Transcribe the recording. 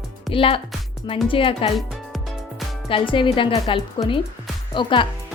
ఇలా మంచిగా కలిసే విధంగా కలుపుకొని ఒక